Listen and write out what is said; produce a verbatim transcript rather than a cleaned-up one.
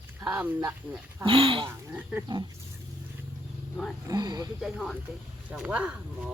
ข้ามหนักเนี่ยข้ามว่าง ไม่หมูที่ใจห่อนสิจังว่าหมอ.